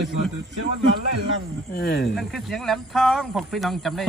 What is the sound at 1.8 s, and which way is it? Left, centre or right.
Speech, left.